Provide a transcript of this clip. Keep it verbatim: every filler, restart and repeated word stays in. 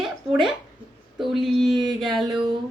পড়ে তলিয়ে গেল।